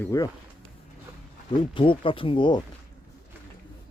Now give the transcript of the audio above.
이고요. 여기 부엌 같은 곳.